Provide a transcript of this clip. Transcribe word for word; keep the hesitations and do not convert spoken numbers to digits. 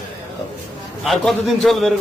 আর কতদিন চলবে?